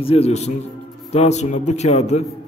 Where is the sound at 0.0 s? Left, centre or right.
Left.